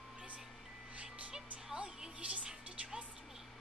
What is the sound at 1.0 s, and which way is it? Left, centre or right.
Music, centre.